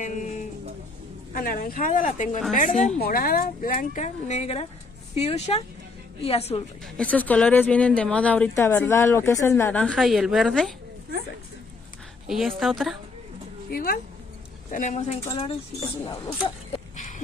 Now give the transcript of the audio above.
En anaranjada, la tengo en verde, sí. Morada, blanca, negra, fuchsia y azul. Estos colores vienen de moda ahorita, ¿verdad? Sí, lo que es el naranja y el verde. Exacto. ¿Y esta otra? Igual, tenemos en colores. Es una blusa.